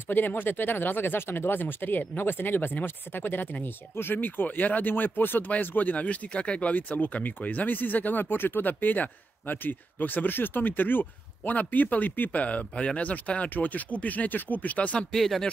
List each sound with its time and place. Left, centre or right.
0.1 s speech: left
15.1 s speech: centre